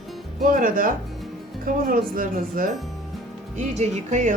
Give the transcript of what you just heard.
Bu arada kavanozlarınızı iyice yıkayın.